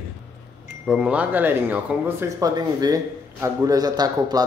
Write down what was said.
Vamos lá, galerinha, ó, como vocês podem ver, a agulha já está acoplada.